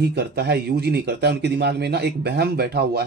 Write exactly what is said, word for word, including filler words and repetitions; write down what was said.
करता है, यूज ही नहीं करता है। उनके दिमाग में ना एक वहम बैठा हुआ।